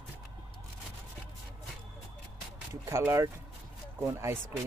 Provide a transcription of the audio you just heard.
Two colored cone ice cream.